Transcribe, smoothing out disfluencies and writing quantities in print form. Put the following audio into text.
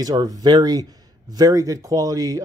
These are very, very good quality.